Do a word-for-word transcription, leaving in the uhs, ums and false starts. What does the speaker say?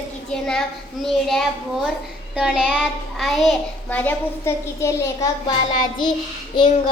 पुस्तकीचे नाव निळ्या भोर तळ्यात आहे. माझ्या पुस्तकीचे लेखक बालाजी इंग.